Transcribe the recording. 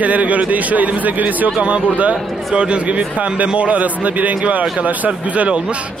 Ülkelere göre değişiyor. Elimizde grisi yok ama burada gördüğünüz gibi pembe mor arasında bir rengi var arkadaşlar. Güzel olmuş.